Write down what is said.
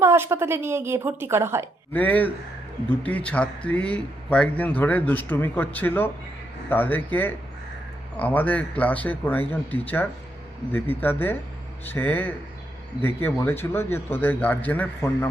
হাসপাতালে নিয়ে গিয়ে ভর্তি করা হয়। স্কুলে দুটি ছাত্রী কয়েকদিন ধরে দুষ্টুমি করছিল। তাদেরকে আমাদের ক্লাসে কোনো একজন টিচার দীপিকা দে, সে ডেকে বলেছিল যে তোদের গার্জেনের ফোন।